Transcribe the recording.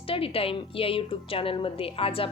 Study time या YouTube चॅनलमध्ये आज.